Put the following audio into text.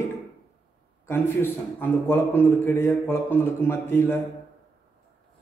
Confusion, அந்த குழப்பங்களுக்கு இடையே, குழப்பங்களுக்கு மத்தியில்.